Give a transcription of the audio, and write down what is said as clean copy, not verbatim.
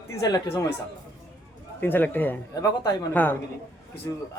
3-4 লাখ টাকা জমাইছা। 3-4 লাখ টাকা। এবার কথাই মানে কিছু।